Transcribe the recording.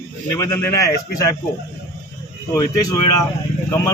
निवेदन देना है एसपी साहब को, तो हितेश रोहिड़ा, कमल।